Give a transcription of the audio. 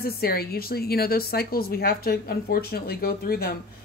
Necessary. Usually, you know, those cycles, we have to unfortunately go through them.